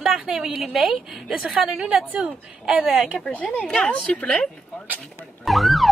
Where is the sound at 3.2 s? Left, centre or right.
Left.